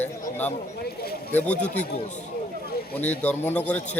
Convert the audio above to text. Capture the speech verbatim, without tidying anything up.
নাম দেবজ্যোতি ঘোষ, উনি ধর্মনগরের ছেলে।